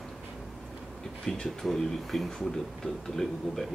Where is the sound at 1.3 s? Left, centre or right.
Centre.